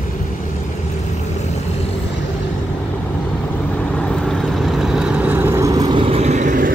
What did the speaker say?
(no speech)